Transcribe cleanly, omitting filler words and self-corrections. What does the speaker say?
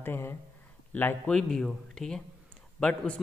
हैं, लाइक कोई भी हो, ठीक है, बट उसमें।